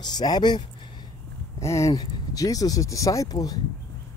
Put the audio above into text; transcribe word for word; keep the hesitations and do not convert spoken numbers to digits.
Sabbath, and Jesus' disciples.